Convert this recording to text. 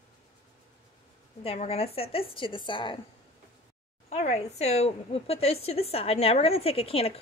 Then we're going to set this to the side. All right, so we'll put those to the side. Now we're going to take a can of